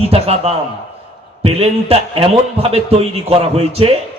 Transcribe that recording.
টাকা দাম। প্লেনটা এমন ভাবে তৈরি করা হয়েছে।